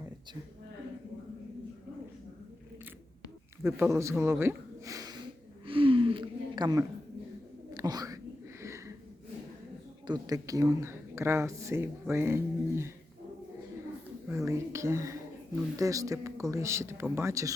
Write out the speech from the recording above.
Випало з голови. Ох, тут такі он красивенні, великі. Ну, де ж ти, коли ще ти побачиш?